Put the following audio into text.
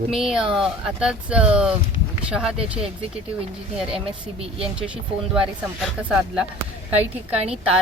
मी आताच शहाद्याचे executive engineer MSCB यांच्याशी फोनद्वारे संपर्क साधला. काही ठिकाणी तारा.